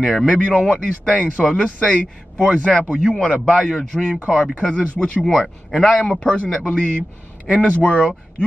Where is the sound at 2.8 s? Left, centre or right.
Left; by 5.9 s centre.